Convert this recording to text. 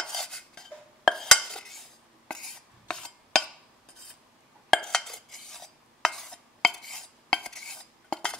(no speech)